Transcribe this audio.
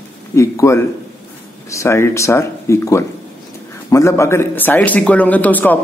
Equal sides are equal, मतलब अगर sides equal होंगे तो उसका।